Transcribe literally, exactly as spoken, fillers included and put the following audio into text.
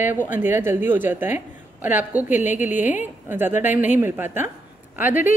वो अंधेरा जल्दी हो जाता है और आपको खेलने के लिए ज़्यादा टाइम नहीं मिल पाता। Are the day.